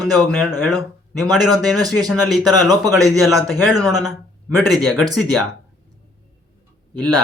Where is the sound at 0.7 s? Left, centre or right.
Centre.